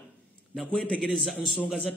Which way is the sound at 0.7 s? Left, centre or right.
Centre.